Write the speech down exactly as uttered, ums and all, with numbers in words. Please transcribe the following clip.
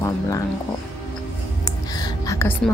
Mlango. Akasema.